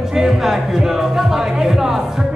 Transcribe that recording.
Fear factor, though. My goodness.